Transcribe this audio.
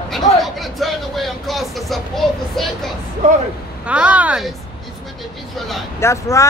And he's not going to turn away and cast us up or forsake us. Right. Always he's with the Israelites. That's right.